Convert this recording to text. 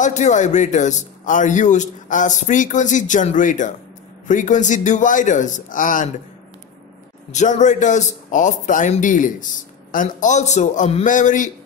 Multivibrators are used as frequency generator, frequency dividers, and generators of time delays, and also a memory